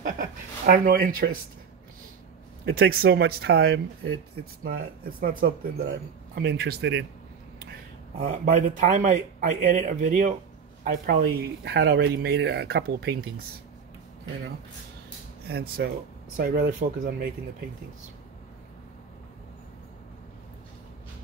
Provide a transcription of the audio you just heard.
I have no interest. It takes so much time. It's not something that I'm interested in. By the time I edit a video, I probably had already made a couple of paintings, you know, and so I'd rather focus on making the paintings.